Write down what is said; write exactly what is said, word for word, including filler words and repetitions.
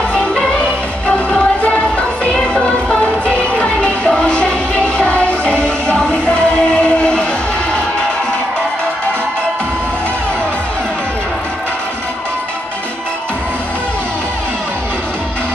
ที่ไหนก็กลัวจะต้องเสียตัวตนที่เคยมีก็ฉันไม่เคยจะยอมให้ใคร